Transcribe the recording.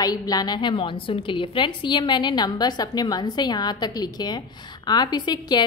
लाना है मानसून के लिए। फ्रेंड्स, ये मैंने नंबर्स अपने मन से यहाँ तक लिखे हैं, आप इसे